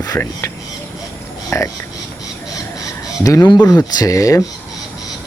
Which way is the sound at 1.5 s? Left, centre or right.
Left.